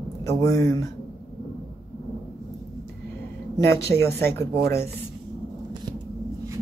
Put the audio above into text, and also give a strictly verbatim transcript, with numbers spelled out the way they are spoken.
The womb. Nurture your sacred waters.